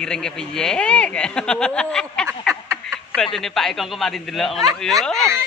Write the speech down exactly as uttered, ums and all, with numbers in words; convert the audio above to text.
Ireng ke piye? Batine Pak Eko kemarin delok ngono yo.